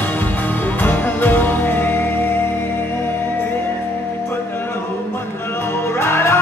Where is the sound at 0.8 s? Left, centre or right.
Left.